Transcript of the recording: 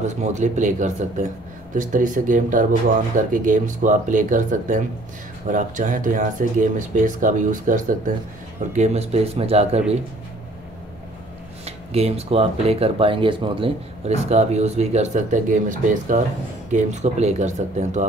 Smoothly play कर सकते हैं। तो इस तरीके से गेम टर्बो को ऑन करके गेम्स को आप प्ले कर सकते हैं। और आप चाहें तो यहाँ से गेम स्पेस का भी यूज़ कर सकते हैं और गेम स्पेस में जाकर भी गेम्स को आप प्ले कर पाएंगे स्मूथली। और इसका आप यूज़ भी कर सकते हैं गेम स्पेस का और गेम्स को प्ले कर सकते हैं। तो।